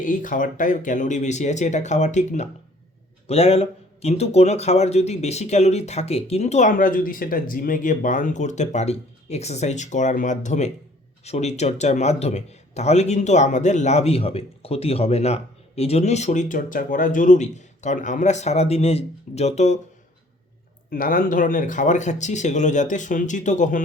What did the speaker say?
এই খাবারটায় ক্যালোরি বেশি আছে, এটা খাওয়া ঠিক না, বোঝা গেল? কিন্তু কোনো খাবার যদি বেশি ক্যালোরি থাকে, কিন্তু আমরা যদি সেটা জিমে গিয়ে বার্ন করতে পারি এক্সারসাইজ করার মাধ্যমে, শরীরচর্চার মাধ্যমে, তাহলে কিন্তু আমাদের লাভই হবে, ক্ষতি হবে না। এই জন্যই শরীরচর্চা করা জরুরি, কারণ আমরা সারাদিনে যত নানান ধরনের খাবার খাচ্ছি সেগুলো যাতে সঞ্চিত কখনো।